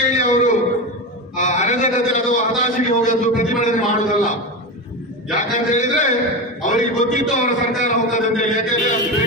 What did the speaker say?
ಹೇಳಿ ಅವರು ಅರಾಜಕತೆ ಅಥವಾ ಹತಾಶೆಗೆ ಹೋಗೋದು, ಪ್ರತಿಭಟನೆ ಮಾಡುವುದಲ್ಲ. ಯಾಕಂತ ಹೇಳಿದ್ರೆ ಅವರಿಗೆ ಗೊತ್ತಿತ್ತು ಅವರ ಸರ್ಕಾರ ಹೋಗ್ತದೆ ಅಂತ ಹೇಳಿ. ಯಾಕಂದ್ರೆ.